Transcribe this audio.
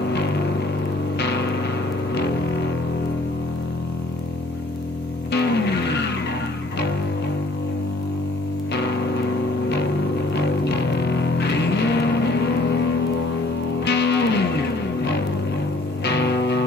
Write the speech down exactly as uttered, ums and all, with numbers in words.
(no speech)